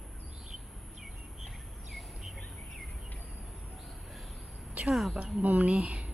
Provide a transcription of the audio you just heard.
ชอบอะมุมนี้